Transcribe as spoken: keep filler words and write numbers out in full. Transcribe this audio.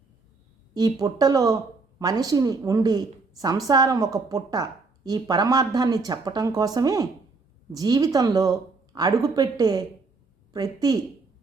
ఈ పుట్టలో మనిషిని ఉండి సంసారం ఒక పుట్ట. ఈ పరమార్థాన్ని చెప్పటం కోసమే జీవితంలో అడుగుపెట్టే ప్రతి.